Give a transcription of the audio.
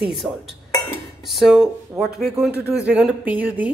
Sea salt. So what we're going to do is we're going to peel the